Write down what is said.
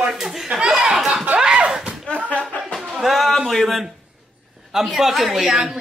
No, I'm leaving. I'm fucking leaving.